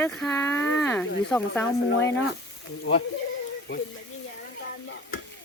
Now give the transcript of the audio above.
ค่ะ อยู่ส่องสาวมวยเนาะ โอ้ย เป็นแบบนี้อย่างการบ่